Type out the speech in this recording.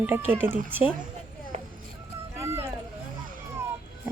কেটে দিচ্ছি।